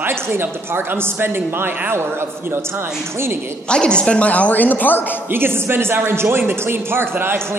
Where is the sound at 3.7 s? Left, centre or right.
Centre; by 5.2 s left.